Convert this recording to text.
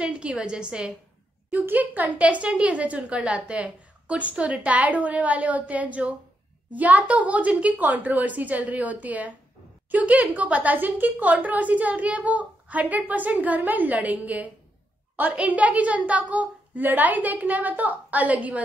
की वजह से, क्योंकि ये कंटेस्टेंट ही ऐसे चुनकर लाते हैं। कुछ तो रिटायर्ड होने वाले होते हैं जो, या तो वो जिनकी कंट्रोवर्सी चल रही होती है, क्योंकि इनको पता जिनकी कंट्रोवर्सी चल रही है वो 100% घर में लड़ेंगे, और इंडिया की जनता को लड़ाई देखने में तो अलग ही मजा।